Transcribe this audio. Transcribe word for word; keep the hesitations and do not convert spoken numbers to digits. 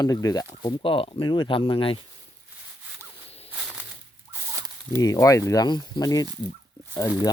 ดึกๆอ่ะผมก็ไม่รู้จะทำยังไง นี่อ้อยเหลืองมันนี่ เหลือง